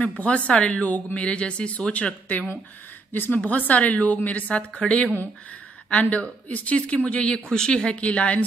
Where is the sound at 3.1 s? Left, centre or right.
Left.